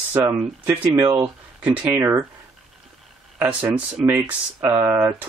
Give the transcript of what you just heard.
50 ml container essence makes